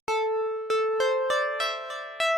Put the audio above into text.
(no speech)